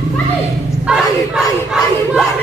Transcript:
Pagi, pagi, pagi.